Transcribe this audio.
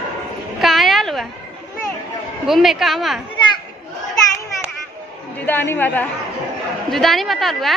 कहाँ आयल हुआ घूमने? कहाँ? जुदानी माता। जुदानी माता हुआ।